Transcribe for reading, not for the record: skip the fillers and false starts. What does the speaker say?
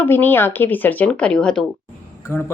ભીની આંખે વિસર્જન કર્યું હતું. ગણપતિ.